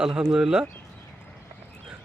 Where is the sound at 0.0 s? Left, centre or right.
Centre.